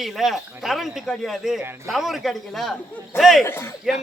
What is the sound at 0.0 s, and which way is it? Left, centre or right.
A man's voice, centre.